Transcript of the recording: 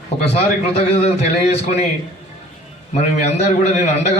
ఒకసారి కృతజ్ఞతలు తెలియజేసుకొని మరి మీ అందరు కూడా నేను అండగా.